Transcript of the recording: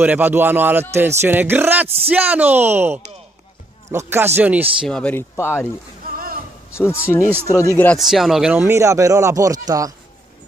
Paduano, attenzione, Graziano! L'occasionissima per il pari sul sinistro di Graziano che non mira però la porta.